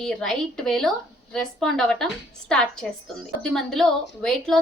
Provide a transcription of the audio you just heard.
Right వేలో respond అవ్వటం start చేస్తుంది. కొద్ది మందిలో వెయిట్ లాస్.